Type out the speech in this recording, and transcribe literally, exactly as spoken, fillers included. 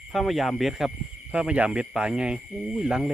พามายามเบ็ดครับพามายามเบ็ดป่าไงอุ้ยหลัง